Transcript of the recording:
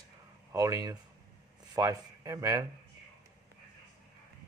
Only 5 ml.